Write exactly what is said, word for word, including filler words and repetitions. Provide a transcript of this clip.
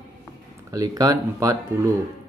Kalikan empat puluh.